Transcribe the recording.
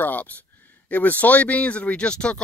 Crops. It was soybeans that we just took